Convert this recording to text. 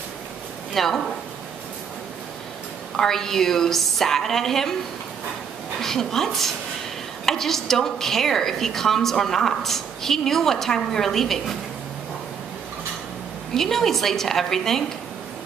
No. Are you sad at him? What? I just don't care if he comes or not. He knew what time we were leaving. You know he's late to everything.